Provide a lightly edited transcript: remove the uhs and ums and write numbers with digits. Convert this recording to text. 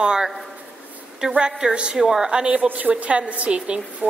Our directors who are unable to attend this evening.